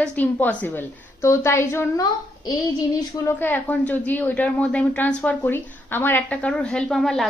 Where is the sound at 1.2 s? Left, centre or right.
Left.